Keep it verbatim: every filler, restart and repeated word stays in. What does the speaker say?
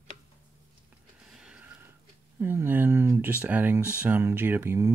And then just adding some G W.